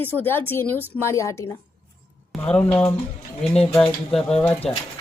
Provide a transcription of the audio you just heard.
Sisisodia, GA news, Maliya Hatina. મારું નામ વિનયભાઈ દુધાભાઈ વાજા.